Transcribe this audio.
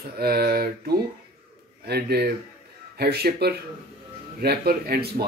Two and head shaper, wrapper and small.